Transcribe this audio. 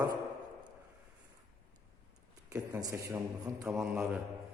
Diqqətlə çəkirəm, baxın, tavanları.